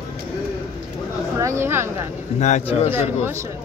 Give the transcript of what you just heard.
Muranyihangane. Nta kibazo rwose.